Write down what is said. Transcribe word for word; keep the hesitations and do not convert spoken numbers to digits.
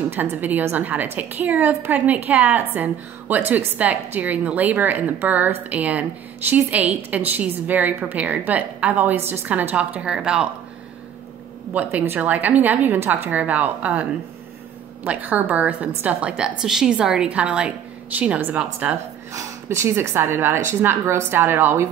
Tons of videos on how to take care of pregnant cats and what to expect during the labor and the birth. And she's eight and she's very prepared, but I've always just kind of talked to her about what things are like. I mean, I've even talked to her about um, like her birth and stuff like that. So she's already kind of like, she knows about stuff, but she's excited about it. She's not grossed out at all. We've